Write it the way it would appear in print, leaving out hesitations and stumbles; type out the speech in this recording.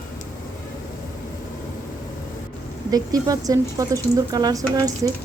দেখতেই পাচ্ছেন কত সুন্দর কালার চলে আসছে।